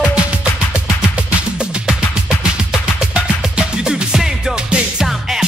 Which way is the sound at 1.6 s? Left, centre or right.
Centre.